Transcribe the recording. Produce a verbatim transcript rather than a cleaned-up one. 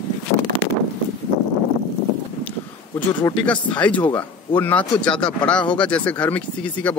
वो जो रोटी का साइज होगा वो ना तो ज़्यादा बड़ा होगा, जैसे घर में किसी किसी का।